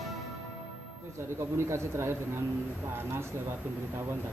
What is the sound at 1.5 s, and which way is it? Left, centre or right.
Speech, right.